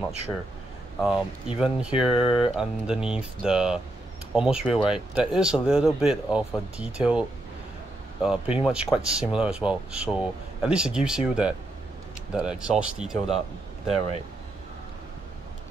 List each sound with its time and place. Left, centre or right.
1.0 s speech: centre
2.1 s speech: left
2.5 s speech: centre